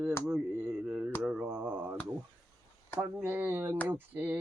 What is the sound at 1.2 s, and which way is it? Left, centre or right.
Mantra, centre.